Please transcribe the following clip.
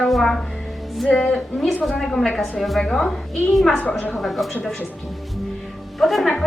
Z niesłodzonego mleka sojowego i masła orzechowego przede wszystkim. Potem na